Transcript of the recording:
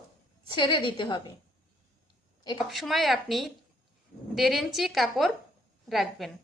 ছেড়ে দিতে হবে। সবসময় আপনি 1.5 ইঞ্চি কাপড় রাখবেন।